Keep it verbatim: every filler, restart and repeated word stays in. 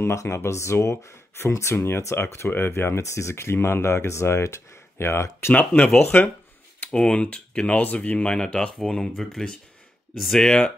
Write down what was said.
Machen, aber so funktioniert es aktuell. Wir haben jetzt diese Klimaanlage seit ja, knapp einer Woche und genauso wie in meiner Dachwohnung wirklich sehr